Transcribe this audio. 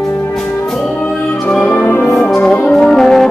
(no speech)